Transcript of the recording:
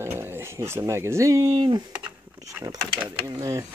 Here's the magazine. I'm just going to put that in there.